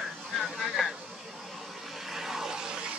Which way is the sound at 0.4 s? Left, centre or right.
Centre.